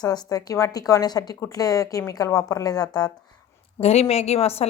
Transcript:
असतं किंवा टिकवण्यासाठी कुठले केमिकल वापरले जातात. घरी मॅगी मसाले.